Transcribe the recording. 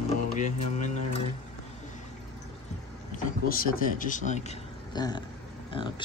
We'll get him in there. I think we'll set that just like that. That looks